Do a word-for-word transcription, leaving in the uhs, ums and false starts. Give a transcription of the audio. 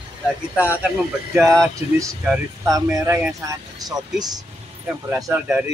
Nah, kita akan membedah jenis Garifta merah yang sangat eksotis yang berasal dari